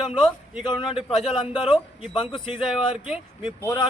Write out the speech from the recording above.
ఇక్కడ ఉన్నటువంటి ప్రజలందరూ ఈ బంకు సీజ్ అయ్యే వారికి మీ పోరాటం.